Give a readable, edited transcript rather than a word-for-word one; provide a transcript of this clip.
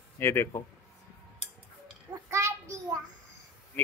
ये देखो। काट दिया।